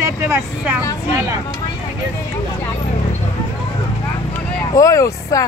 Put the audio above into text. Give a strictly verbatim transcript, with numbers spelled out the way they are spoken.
Mpe basardine. Oyo.